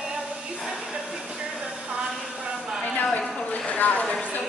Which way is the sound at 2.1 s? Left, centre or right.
Centre.